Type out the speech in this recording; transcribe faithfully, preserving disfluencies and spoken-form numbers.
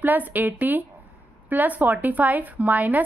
Plus eighty plus forty five minus.